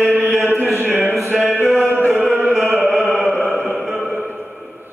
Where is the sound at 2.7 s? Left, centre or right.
Centre.